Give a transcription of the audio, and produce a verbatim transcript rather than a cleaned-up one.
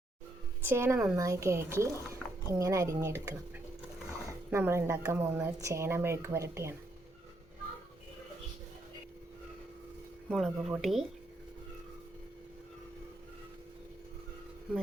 ചേന നന്നായി കഴുകി ഇങ്ങനെ അരിഞ്ഞെടുക്കണം. നമ്മൾ ഉണ്ടാക്കാൻ പോകുന്നത് ചേന മെഴുക്ക് പുരട്ടിയാണ്. മുളക് പൊടി,